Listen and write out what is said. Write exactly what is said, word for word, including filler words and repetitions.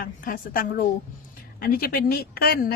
ค่ะสตังรู อันนี้จะเป็นนิเกิล